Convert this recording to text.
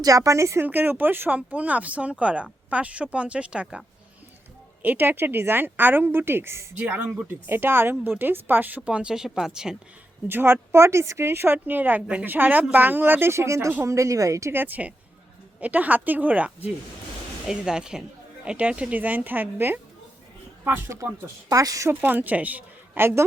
জাপানি সিল্কের উপর সম্পূর্ণ আফসন করা, 550 টাকা। এটা একটা ডিজাইন, আড়ং বুটিক্স। জি, আড়ং বুটিক্স। এটা আড়ং বুটিক্স 550-এ পাচ্ছেন। ঝটপট স্ক্রিনশট নিয়ে রাখবেন। সারা বাংলাদেশে কিন্তু হোম ডেলিভারি, ঠিক আছে? এটা হাতি ঘোড়া। জি। এই যে দেখেন, এটা একটা ডিজাইন থাকবে। 550। 550 একদম।